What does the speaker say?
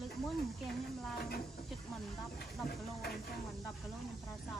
លើកមុនគេខ្ញុំឡើងជិតមិន10 10គីឡូអញ្ចឹងមិន10គីឡូខ្ញុំប្រើសល់។